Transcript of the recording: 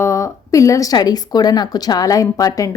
పిల్లల స్టడీస్ కూడా నాకు చాలా ఇంపార్టెంట్.